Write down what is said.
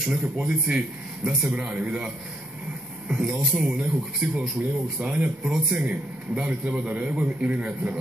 U nekoj poziciji da se branim i da na osnovu nekog psihološkog njegovog stanja procenim da li treba da reagujem ili ne treba.